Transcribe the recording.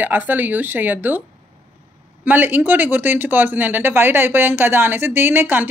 అస్సలు యూజ్ చేయొద్దు. మళ్ళీ ఇంకోటి గుర్తుంచుకోవాల్సింది ఏంటంటే వైట్ అయిపోయాం కదా అనేసి దీన్నే కంటిన్యూ.